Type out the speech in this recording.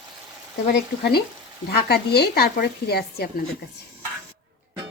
এবার একটুখানি ঢাকা দিয়েই তারপরে ফিরে আসছি আপনাদের কাছে।